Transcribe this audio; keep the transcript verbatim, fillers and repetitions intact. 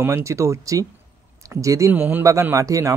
রোমাঞ্চিত হচ্ছি। যেদিন মোহনবাগান মাঠে নাম।